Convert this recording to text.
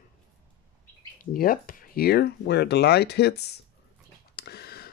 Yep, here where the light hits.